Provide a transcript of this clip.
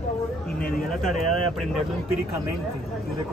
Y me di a la tarea de aprenderlo empíricamente.